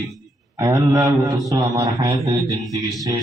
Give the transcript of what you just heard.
আয় আল্লাহ, অথচ আমার হায়াতের জিন্দেগি শেষ।